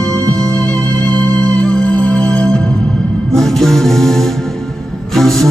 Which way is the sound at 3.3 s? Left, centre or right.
Centre.